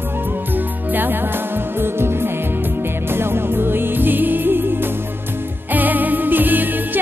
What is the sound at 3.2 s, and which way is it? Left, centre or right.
Music, right.